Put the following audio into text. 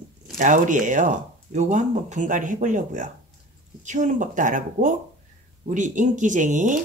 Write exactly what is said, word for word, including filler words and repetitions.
라울이에요. 요거 한번 분갈이 해보려고요. 키우는 법도 알아보고 우리 인기쟁이.